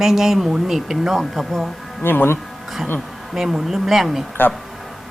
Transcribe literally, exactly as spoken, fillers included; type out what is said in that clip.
แม่ใหญ่หมุนนี่เป็นน้องเถาพ่อ นี่หมุน ค่ะ อืม แม่หมุนลืมแรงนี่ ครับ